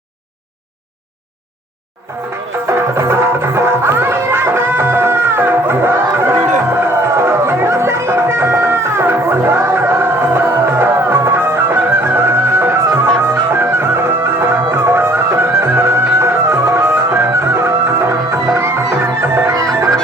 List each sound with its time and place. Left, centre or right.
2.1 s music: right
19.5 s music: right